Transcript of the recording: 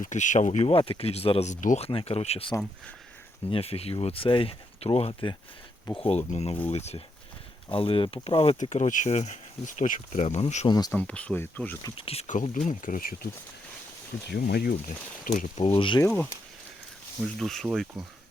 Кліща воювати, кліщ зараз здохне, коротше, сам. Нефіг його цей трогати, бо холодно на вулиці. Але поправити, коротше, листочок треба. Ну що у нас там по сої теж? Тут якісь колдуни, коротше, тут ё-моё, блядь, теж положило ось до сойку.